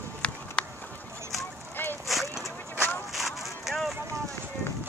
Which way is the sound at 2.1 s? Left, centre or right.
Centre.